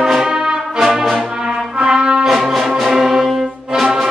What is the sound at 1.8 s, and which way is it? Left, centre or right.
Brass instrument, centre.